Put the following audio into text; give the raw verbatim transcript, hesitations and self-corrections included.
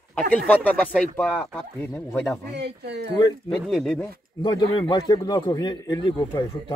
Aquele faltava sair pra, pra P, né? O velho da van. Pedro Lelê, né? Nós também, mas teve na hora que eu vim, ele ligou pra ele.